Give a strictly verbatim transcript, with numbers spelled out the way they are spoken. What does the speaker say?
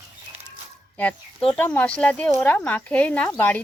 এতটা মশলা দিয়ে ওরা মাখেই না বাড়ি।